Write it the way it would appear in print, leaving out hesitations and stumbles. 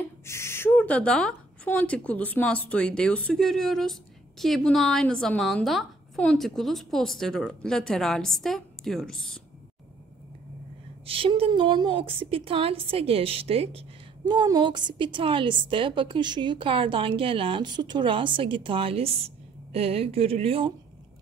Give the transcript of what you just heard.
Şurada da fonticulus mastoideus'u görüyoruz ki buna aynı zamanda fonticulus posterolateralis de diyoruz. Şimdi norma occipitalis'e geçtik. Norma occipitalis'te bakın şu yukarıdan gelen sutura sagittalis görülüyor.